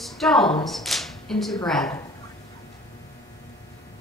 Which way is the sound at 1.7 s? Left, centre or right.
Centre.